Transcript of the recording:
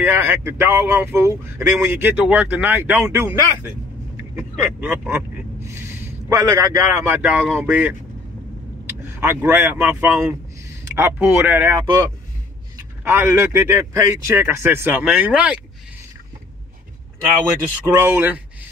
Act the doggone fool. And then when you get to work tonight, don't do nothing. But look, I got out my doggone bed. I grabbed my phone. I pulled that app up. I looked at that paycheck. I said, something ain't right. I went to scrolling.